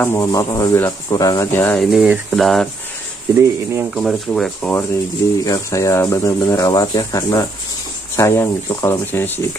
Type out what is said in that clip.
Mohon maaf apabila kekurangan ya. Ini sekedar, jadi ini yang kemarin 1000 ekor, jadi harus saya benar-benar rawat ya, karena sayang gitu kalau misalnya si